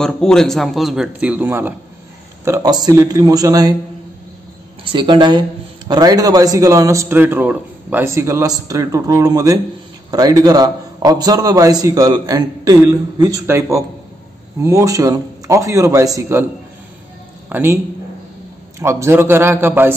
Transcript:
भरपूर एक्झाम्पल्स भेटतील तुम्हाला. तर ऑसिलेटरी मोशन आहे. सेकंड आहे, ride the bicycle on a straight road. बायसिकलला straight रोडमध्ये ride करा. Observe the bicycle and tell which type of motion of your bicycle. आणि observe करा का.